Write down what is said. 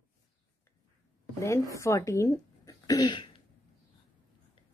Then 14.